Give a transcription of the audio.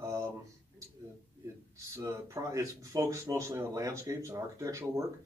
It's focused mostly on landscapes and architectural work.